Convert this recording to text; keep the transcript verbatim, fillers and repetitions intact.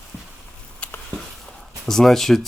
Значить,